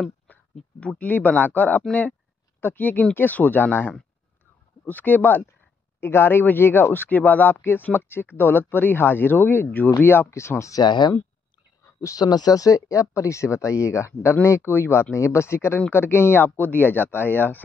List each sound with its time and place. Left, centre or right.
0.3 s a sound: left
0.7 s speech: left
11.8 s speech: left
14.4 s speech: left